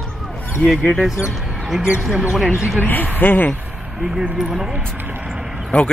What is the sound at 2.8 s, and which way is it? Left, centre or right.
Speech, left.